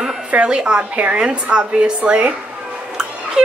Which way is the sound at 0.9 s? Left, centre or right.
Right.